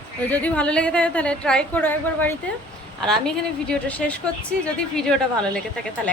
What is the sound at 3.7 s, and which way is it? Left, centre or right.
A woman's voice, centre.